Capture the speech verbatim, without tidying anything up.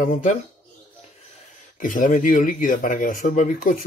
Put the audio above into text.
A montar, que se la ha metido líquida para que absorba el bizcocho.